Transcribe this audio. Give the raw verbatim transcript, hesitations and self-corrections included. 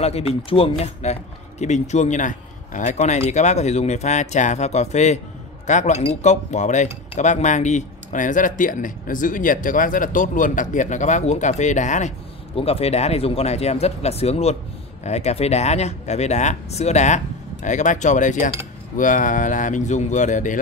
Là cái bình chuông nhá. Đây, cái bình chuông như này. Đấy, con này thì các bác có thể dùng để pha trà, pha cà phê, các loại ngũ cốc bỏ vào đây, các bác mang đi. Con này nó rất là tiện này, nó giữ nhiệt cho các bác rất là tốt luôn, đặc biệt là các bác uống cà phê đá này, uống cà phê đá này dùng con này cho em rất là sướng luôn. Đấy, cà phê đá nhá, cà phê đá, sữa đá. Đấy, các bác cho vào đây cho em, vừa là mình dùng vừa để để.